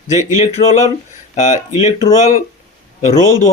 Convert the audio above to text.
যে electoral role.